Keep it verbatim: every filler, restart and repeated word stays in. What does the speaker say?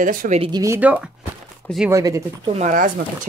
Adesso ve li divido, così voi vedete tutto il marasma che c'è.